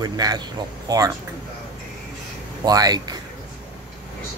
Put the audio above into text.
National Park. Like.